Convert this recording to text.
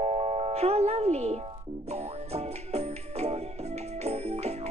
How lovely.